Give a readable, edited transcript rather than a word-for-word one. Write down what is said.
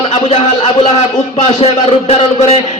Abu Jahl, Abu Lahab, Utba, Shaiba রূপ ধারণ করে।